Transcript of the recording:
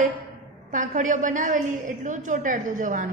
પાંખડીઓ બનાવેલી એટલું ચોંટાડતું જવાનું.